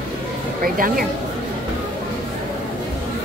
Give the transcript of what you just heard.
Right down here.